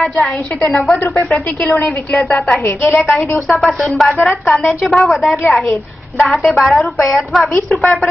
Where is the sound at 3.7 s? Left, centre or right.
Centre.